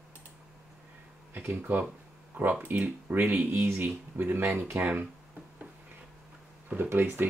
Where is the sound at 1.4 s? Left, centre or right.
Right.